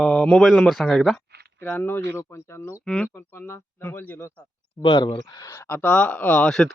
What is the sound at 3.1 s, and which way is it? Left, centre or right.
Speech, left.